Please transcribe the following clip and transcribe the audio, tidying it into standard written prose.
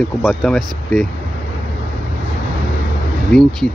Em Cubatão SP. 20.